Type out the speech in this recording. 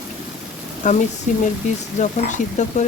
আমি সিমের বীজ যখন সিদ্ধ করে